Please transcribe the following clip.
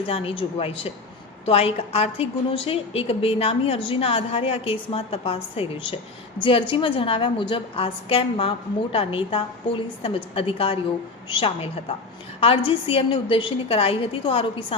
સજાની જોગવાઈ છે. તો આ એક આર્થિક ગુનો છે. એક બેનામી અરજીના આધારે આ કેસમાં તપાસ થઈ રહી છે, જે અરજીમાં જણાવ્યા મુજબ આ સ્કેમમાં મોટા નેતા, પોલીસ તેમજ અધિકારીઓ સામેલ હતા. આ અરજી સીએમને ઉદ્દેશીને કરાઈ હતી. તો આરોપી.